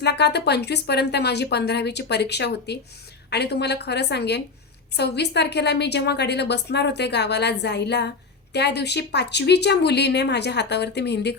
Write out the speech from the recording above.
का तर 25पर्यंत माझी 15वीची परीक्षा होती. आणि तुम्हाला खरं सांगेन, 26 तारखेला मी जेव्हा गाडीला बसणार होते गावाला जायला, त्या दिवशी 5वीच्या मुलीने माझ्या हातावरती मेहंदी.